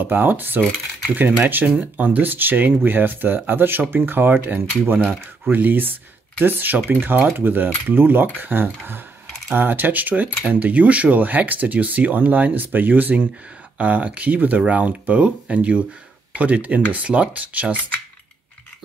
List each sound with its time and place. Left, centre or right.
0.0 s speech: right